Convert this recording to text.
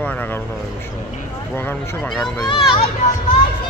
ან აღარ უნდა ვიმუშაო. თუ აღარ მუშაობ, აღარ უნდა იმუშაო.